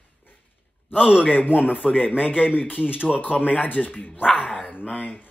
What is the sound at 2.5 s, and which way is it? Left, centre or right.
Speech, left.